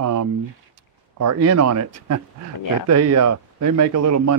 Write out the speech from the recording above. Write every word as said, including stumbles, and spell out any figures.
um, are in on it, Yeah. that they, uh, they make a little money.